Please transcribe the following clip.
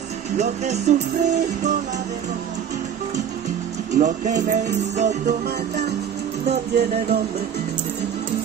Lo que sufrí con la derrota, lo que me hizo tu maldad no tiene nombre.